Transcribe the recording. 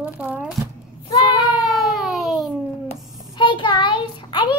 Of our slimes. Hey guys, I